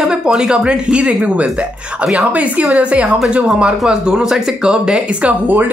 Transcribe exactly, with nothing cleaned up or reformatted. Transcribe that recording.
हमें पॉलीकार्बोनेट ही देखने को मिलता है। अब यहाँ पे इसकी वजह से यहाँ पे जो हमारे पास दोनों साइड से कर्व्ड है, इसका होल्ड।